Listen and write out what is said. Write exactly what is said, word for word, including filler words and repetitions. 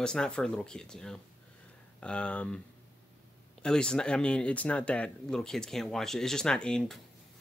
It's not for little kids, you know. Um, at least, it's not, I mean, it's not that little kids can't watch it. It's just not aimed.